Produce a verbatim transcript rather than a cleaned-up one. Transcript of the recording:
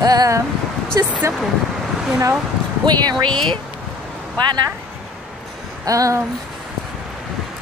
Um, just simple, you know, wearing red. Why not? Um,